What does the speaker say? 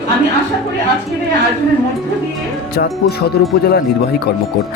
আমি আশা করি আজকের এই আয়োজনের মধ্য দিয়ে চাঁদপুর সদর উপজেলা নির্বাহী কর্মকর্তা।